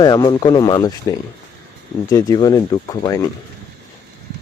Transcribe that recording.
এমন কোনো মানুষ নেই যে জীবনে দুঃখ পায়নি।